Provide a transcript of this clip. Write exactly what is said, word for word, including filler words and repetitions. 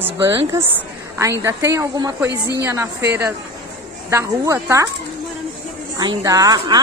Bancas. Ainda tem alguma coisinha na feira da rua, tá? Ainda há.